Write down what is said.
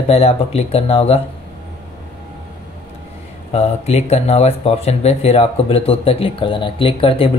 पहले आपको क्लिक करना होगा इस ऑप्शन पे, फिर आपको ब्लूटूथ पे क्लिक कर देना है। क्लिक करते ही।